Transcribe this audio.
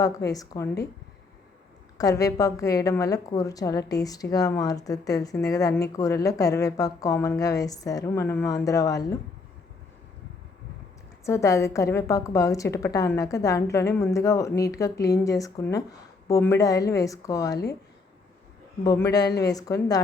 వేసుకోండి. కరివేపాకు వేయడం వల్ల కూర చాలా టేస్టీగా మారుతుంది, తెలిసిందే కదా. అన్ని కూరల్లో కరివేపాకు కామన్గా వేస్తారు మనం ఆంధ్ర వాళ్ళు. సో కరివేపాకు బాగా చిటపట అన్నాక దాంట్లోనే ముందుగా నీట్గా క్లీన్ చేసుకున్న బొమ్మిడాయల్ని వేసుకోవాలి. బొమ్మిడాయల్ని వేసుకొని.